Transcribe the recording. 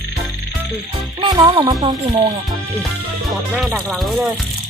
แม่น้องออกมาตอนกี่โมงอะ ดักหน้าดักหลังไว้เลย